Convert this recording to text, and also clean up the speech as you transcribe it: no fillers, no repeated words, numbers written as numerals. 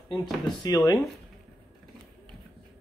into the ceiling.